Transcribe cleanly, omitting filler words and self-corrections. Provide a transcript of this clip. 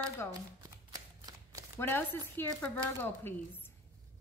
Virgo. What else is here for Virgo, please?